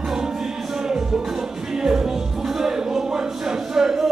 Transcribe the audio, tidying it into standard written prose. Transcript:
Pour diriger, pour crier, pour trouver, au moins chercher.